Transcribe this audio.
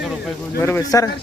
बरोबर सर.